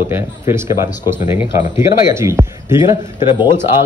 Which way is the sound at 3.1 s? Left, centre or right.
Centre.